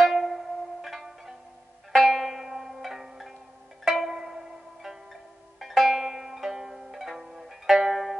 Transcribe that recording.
(no speech)